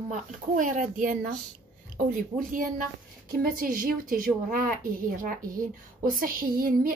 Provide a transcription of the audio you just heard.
هما الكويرات ديالنا أو les boules ديالنا كما تيجيو رائعين رائعين وصحيين.